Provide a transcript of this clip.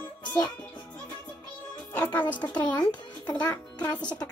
Все рассказывают, что тренд, когда красишь это.